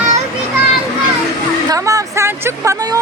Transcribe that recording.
Tamam sen çık bana yol.